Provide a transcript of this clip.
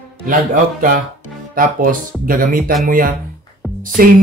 Log out ka, tapos gagamitan mo yan. Same.